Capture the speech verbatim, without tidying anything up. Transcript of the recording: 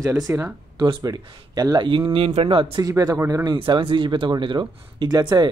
ಜಲಸಿನ ತೋರಿಸ್ಬೇಡಿ. ಎಲ್ಲ ಈಗ ನಿನ್ನ ಫ್ರೆಂಡು ಹತ್ತು C G P A ತೊಗೊಂಡಿದ್ರು, ನೀನು seven C G P A ತೊಗೊಂಡಿದ್ರು, ಈಗ ಲೆಟ್ಸೇ.